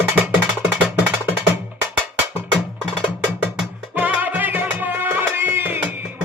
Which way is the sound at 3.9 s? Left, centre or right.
Right.